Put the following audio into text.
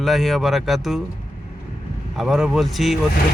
বারাকাতু। আবারও বলছি, অতিরিক্ত।